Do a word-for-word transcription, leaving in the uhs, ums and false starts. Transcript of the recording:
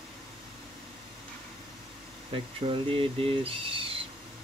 Actually, this.